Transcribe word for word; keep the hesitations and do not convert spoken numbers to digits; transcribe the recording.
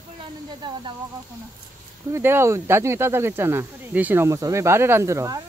걸렸는 데다가 나와갖고는. 그리고 내가 나중에 따자고 했잖아. 네 시 넘어서. 왜 말을 안 들어? 말을.